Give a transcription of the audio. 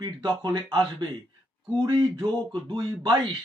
দখলে আসবে। 20 + 2 22।